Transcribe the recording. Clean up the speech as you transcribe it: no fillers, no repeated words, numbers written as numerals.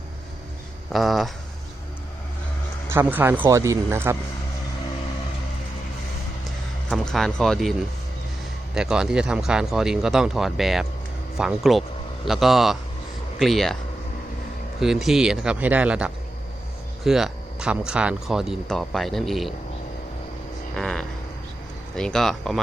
ทำคานคอดินนะครับ ทำคานคอดิน แต่ก่อนที่จะทำคานคอดินก็ต้องถอดแบบฝังกลบแล้วก็ เกลี่ย พื้นที่นะครับให้ได้ระดับ เพื่อทำคานคอดินต่อไปนั่นเอง อันนี้ก็ประมาณ